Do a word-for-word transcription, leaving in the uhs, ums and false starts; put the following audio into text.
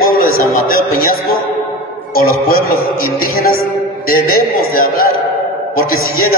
Pueblo de San Mateo Peñasco o los pueblos indígenas debemos de hablar, porque si llega